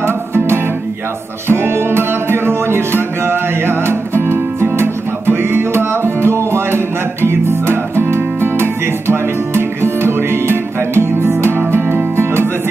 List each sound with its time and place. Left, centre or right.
0.0 s music: right